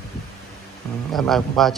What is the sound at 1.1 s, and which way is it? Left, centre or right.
Speech, centre.